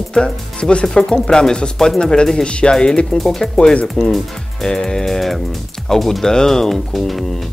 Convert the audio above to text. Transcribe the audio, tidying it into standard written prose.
Se você for comprar, mas você pode, na verdade, rechear ele com qualquer coisa, com algodão, com